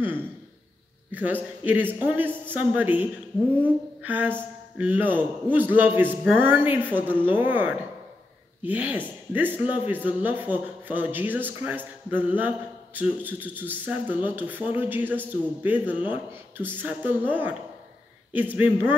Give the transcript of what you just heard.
Because it is only somebody who has love, whose love is burning for the Lord. Yes, this love is the love for Jesus Christ, the love to serve the Lord, to follow Jesus, to obey the Lord, to serve the Lord. It's been burned.